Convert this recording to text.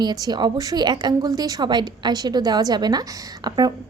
নিয়েছি। অবশ্যই এক আঙ্গুল দিয়ে সবাই আইশ্যাডো দেওয়া যাবে না, আপনার।